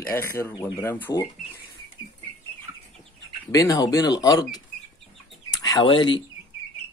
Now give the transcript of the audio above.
الآخر وبرام فوق. بينها وبين الأرض حوالي.